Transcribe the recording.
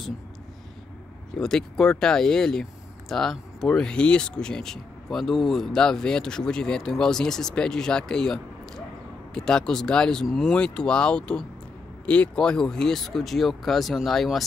Eu vou ter que cortar ele, tá? Por risco, gente. Quando dá vento, chuva de vento, igualzinho esses pés de jaca aí, ó. Que tá com os galhos muito alto e corre o risco de ocasionar um